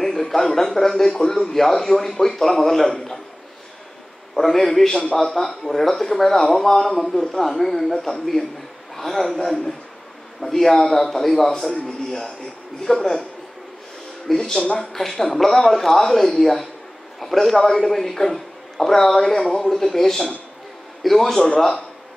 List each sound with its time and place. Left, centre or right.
0.0 s a man's voice: centre
4.4 s speech: centre
8.9 s speech: centre
14.2 s a man's voice: centre